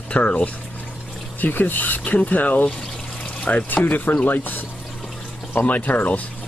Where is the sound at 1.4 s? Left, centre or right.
Left.